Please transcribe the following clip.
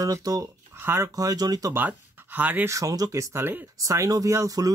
সাধারণত হাড় ক্ষয়জনিত বাত, হাড়ের সংযোগ স্থলে সাইনোভিয়াল ফ্লুইড।